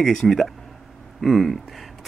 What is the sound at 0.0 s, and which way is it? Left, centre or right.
Speech, centre.